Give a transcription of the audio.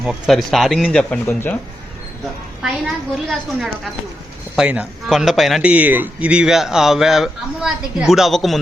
ఒకసారి స్టార్టింగ్ నుంచి చెప్పండి కొంచెం. పైన గొర్రెలు కాసుకున్నాడు ఒక అతను. పైన కొండ పైన అంటే ఇది అమ్మవారి దగ్గర. గుడి అవ్వక ముందు.